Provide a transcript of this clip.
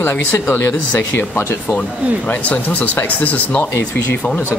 Like we said earlier, this is actually a budget phone, right? So in terms of specs, this is not a 3G phone, it's a